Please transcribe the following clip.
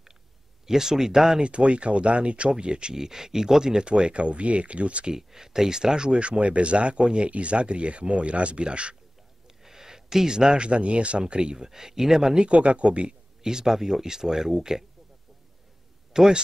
Jesu li dani tvoji kao dani čovječji i godine tvoje kao vijek ljudski, te istražuješ moje bezakonje i za grijeh moj razbiraš? Ti znaš da nijesam kriv i nema nikoga ko bi izbavio iz tvoje ruke. Tvoje